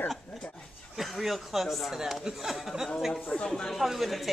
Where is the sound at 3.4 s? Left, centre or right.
Centre.